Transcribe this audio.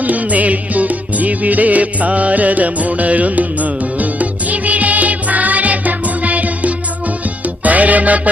എഴുന്നേൽക്കൂ, ഇവിടെ ഭാരതമുണരുന്നു. ഇവിടെ ഭാരതമുണരുന്നു. പരമ.